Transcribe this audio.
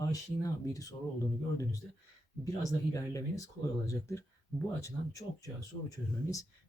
Aşina bir soru olduğunu gördüğünüzde biraz daha ilerlemeniz kolay olacaktır. Bu açıdan çokça soru çözmemiz